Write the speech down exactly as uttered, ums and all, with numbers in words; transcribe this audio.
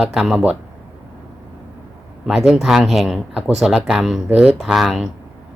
กรรมบท หมายถึงทางแห่งอกุศลกรรมหรือทาง